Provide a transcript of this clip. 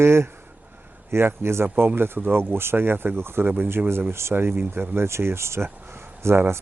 Jak nie zapomnę, to do ogłoszenia tego, które będziemy zamieszczali w internecie jeszcze zaraz.